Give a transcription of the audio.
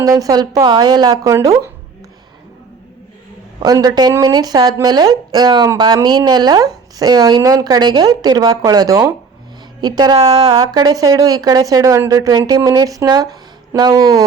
ಒಂದೊಂದು ಸ್ವಲ್ಪ ಆಯಿಲ್ ಹಾಕ್ಕೊಂಡು ಒಂದು 10 ಮಿನಿಟ್ಸ್ ಆದಮೇಲೆ ಮೀನೆಲ್ಲ ಇನ್ನೊಂದು ಕಡೆಗೆ ತಿರ್ವಾಕೊಳ್ಳೋದು. ಈ ಥರ ಆ ಕಡೆ ಸೈಡು ಈ ಕಡೆ ಸೈಡು ಒಂದು 20 ಮಿನಿಟ್ಸ್ನ ನಾವು.